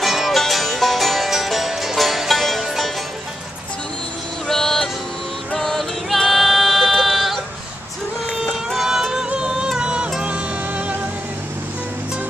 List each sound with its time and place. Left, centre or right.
0.0 s music: centre
4.5 s music: centre
6.0 s female singing: centre
8.3 s music: centre; by 11.1 s right